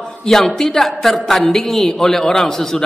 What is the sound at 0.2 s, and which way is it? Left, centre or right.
A woman's voice, centre.